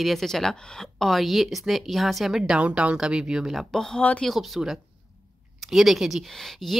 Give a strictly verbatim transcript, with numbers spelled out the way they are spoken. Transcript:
Area से चला और ये इसने यहाँ से हमें डाउनटाउन का भी व्यू मिला, बहुत ही खूबसूरत। ये देखें जी, ये।